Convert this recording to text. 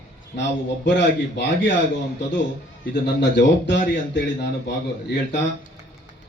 ನಾವು ಒಬ್ಬರಾಗಿ ಭಾಗಿಯಾಗುವಂಥದ್ದು ಇದು ನನ್ನ ಜವಾಬ್ದಾರಿ ಅಂತೇಳಿ ನಾನು ಹೇಳ್ತಾ.